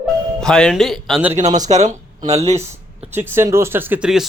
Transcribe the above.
Hi అండి, అందరికీ నమస్కారం. నల్లీస్ చిక్స్ అండ్ రోస్టర్స్కి తిరిగి.